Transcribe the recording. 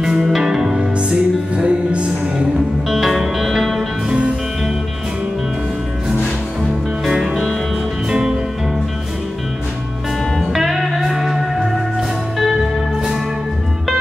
See your face again.